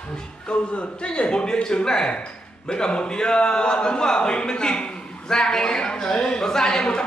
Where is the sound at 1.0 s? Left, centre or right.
Left.